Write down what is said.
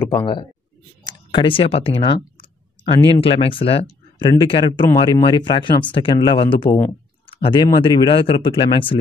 இருப்பாங்க. கடைசியாக பார்த்தீங்கன்னா அன்னியன் கிளைமேக்ஸில் ரெண்டு கேரக்டரும் மாறி மாறி ஃப்ராக்ஷன் ஆஃப் செகண்டில் வந்து போகும். அதே மாதிரி விடாத கருப்பு கிளைமேக்ஸ்லேயும்.